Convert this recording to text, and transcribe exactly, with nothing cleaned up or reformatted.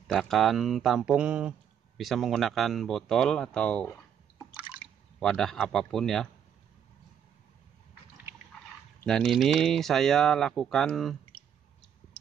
Kita akan tampung, bisa menggunakan botol atau wadah apapun ya. Dan ini saya lakukan.